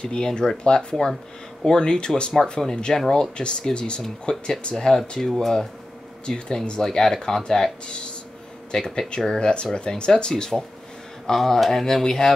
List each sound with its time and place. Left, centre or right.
0.0 s speech: left
6.2 s speech: left
7.8 s speech: left